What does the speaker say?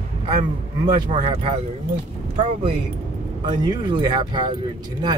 I'm much more haphazard. It was probably unusually haphazard tonight.